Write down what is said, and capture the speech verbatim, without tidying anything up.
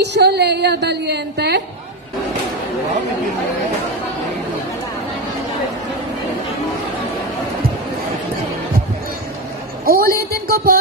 Lea Valiente. Uulitin ko po.